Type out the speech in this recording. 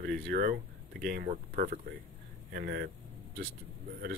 0, the game worked perfectly. And I just